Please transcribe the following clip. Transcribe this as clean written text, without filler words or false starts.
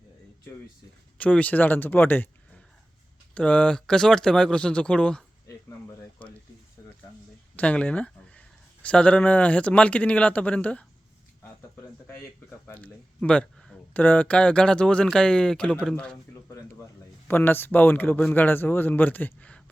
2400. 2400 झाडांचा प्लॉट आहे. तर कसं वाटतंय मायक्रोसनचं खोडवं? एक नंबर आहे, क्वालिटी सगळं चांगलं आहे. चांगलं आहे ना? हो. साधारण ह्याचं माल किती निघाला आतापर्यंत? आतापर्यंत काय एक पिकअप आलेलं आहे. बरं. हो. तर काय गाडाचं वजन काय किलोपर्यंत? 52 किलो पर्यंत भरलाय. 50-52 किलोपर्यंत गाडाचं वजन भरते.